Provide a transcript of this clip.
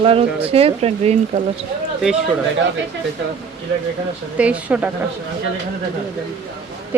Colour হচ্ছে আপনার green colour. 2300 টাকা। 2300 টাকা।